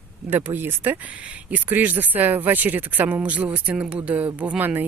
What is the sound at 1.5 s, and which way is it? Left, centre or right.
Speech, right.